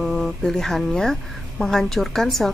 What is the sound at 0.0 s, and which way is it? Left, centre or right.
A woman's voice, centre.